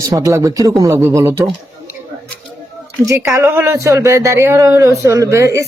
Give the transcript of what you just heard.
Smart লাগবে, কিরকম লাগবে বলো তো? যে কালো হলেও চলবে, দাঁড়িয়ে হলেও চলবে।